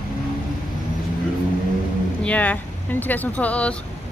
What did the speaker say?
It's beautiful. Yeah, I need to get some photos.